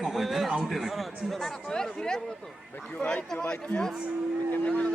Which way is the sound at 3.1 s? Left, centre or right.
Left.